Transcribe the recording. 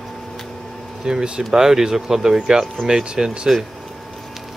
The UMBC Biodiesel Club that we got from AT&T.